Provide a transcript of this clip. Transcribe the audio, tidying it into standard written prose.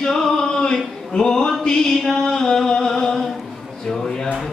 Joy Motina. Joya.